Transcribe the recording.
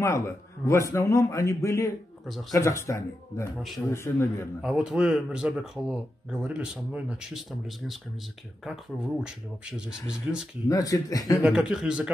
Мало. В основном они были в Казахстане. Да, совершенно верно. А вот вы, Мирзабек Хало, говорили со мной на чистом лезгинском языке. Как вы выучили вообще здесь лезгинский? Значит, и на каких языках?